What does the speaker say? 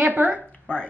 Hampered. Right.